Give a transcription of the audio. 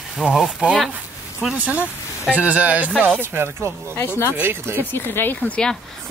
Heel hoogpolig. Ja. Voel je dat zelf? Hij is nat. Ja, dat klopt. Hij is nat. Het heeft hier geregend, ja.